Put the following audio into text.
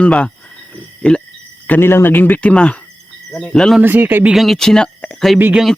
Ba? Kanilang naging biktima. Lalo na si kaibigang Ichi na kaibigang.